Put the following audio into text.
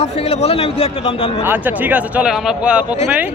গেলে বলেন, আমি দু একটা দাম জানবো। আচ্ছা ঠিক আছে, চলেন আমরা প্রথমেই।